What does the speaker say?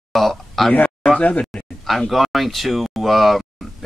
He has evidence. I'm going to.